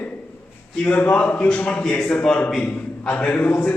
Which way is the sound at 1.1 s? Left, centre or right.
Left.